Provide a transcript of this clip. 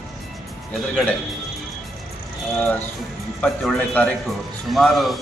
ಎದುರುಗಡೆ 27ನೇ ತಾರೀಕು ಸುಮಾರು.